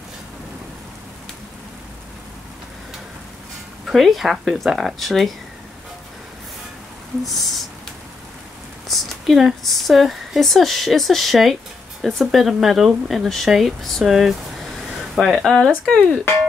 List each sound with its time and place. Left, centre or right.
3.8 s speech: centre
7.2 s speech: centre
8.8 s speech: centre
15.9 s speech: centre